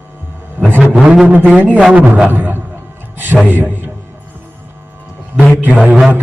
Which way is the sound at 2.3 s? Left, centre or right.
Right.